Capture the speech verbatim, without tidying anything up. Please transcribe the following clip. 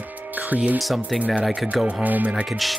Create something that I could go home and I could share.